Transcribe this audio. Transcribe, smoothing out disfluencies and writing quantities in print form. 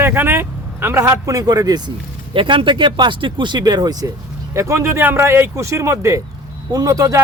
এখানে আমরা হাট পুনিং করে দিয়েছি, এখান থেকে 5টি কুশি বের হয়েছে। এখন যদি আমরা এই কুশির মধ্যে উন্নত